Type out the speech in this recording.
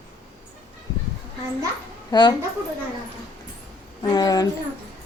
कांदा. हो. कांदा कुठून आला आता?